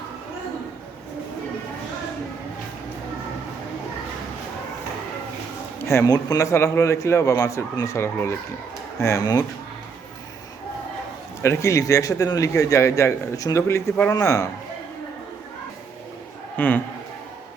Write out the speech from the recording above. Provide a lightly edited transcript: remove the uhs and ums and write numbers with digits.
হ্যাঁ, মোট পোনা ছাড়া হলো লিখলেও বা মাছের পোনা ছাড়া হলো লিখলে। হ্যাঁ, মোট। এটা কি লিখছো? একসাথে লিখে সুন্দর করে লিখতে পারো না? হুম।